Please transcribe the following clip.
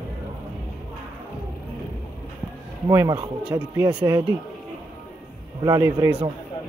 المهم الخوت، هاد البياسه هادي بلا livraison.